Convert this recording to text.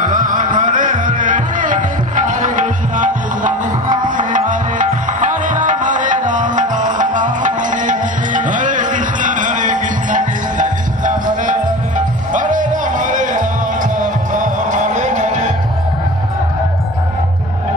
Ram Hare Hare. Hare Krishna, Krishna Krishna, Hare Hare, Hare Ram, Hare Ram, Ram Ram, Hare Hare. Hare Krishna, Krishna Krishna, Hare Hare, Hare Ram, Hare Ram, Ram Ram, Hare Hare.